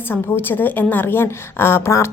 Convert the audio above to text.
സംഭവിച്ചത് എന്നറിയാൻ.